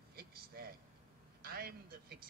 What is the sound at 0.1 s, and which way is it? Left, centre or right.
Vehicle, right.